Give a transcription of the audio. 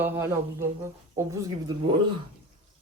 Hala buzdolabı. O buz gibidir bu arada.